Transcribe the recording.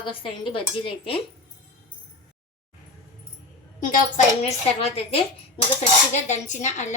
వస్తాయండి బజ్జీలు అయితే. ఇంకా ఒక 5 మినిట్స్ తర్వాత అయితే ఇంకా ఫ్రెష్గా దంచిన అల్లం.